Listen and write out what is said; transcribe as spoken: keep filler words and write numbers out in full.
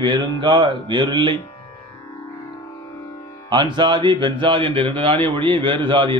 வேறுங்கா வேறில்லை. ஆண் சாதி பெண் சாதி என்று இரண்டுதானே ஒழிய வேறு சாதி.